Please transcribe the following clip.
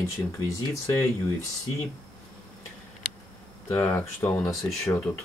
Инквизиция, UFC. Так, что у нас еще тут?